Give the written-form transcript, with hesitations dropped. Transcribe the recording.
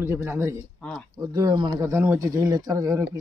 చెప్పింది అందరికీ వద్దు, మనకు ధనం వచ్చి జైలు ఇస్తారు ఎవరో.